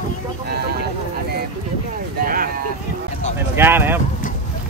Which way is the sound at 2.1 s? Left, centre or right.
Right.